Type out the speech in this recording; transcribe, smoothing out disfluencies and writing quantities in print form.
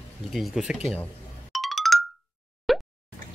이게 이거 새끼냐?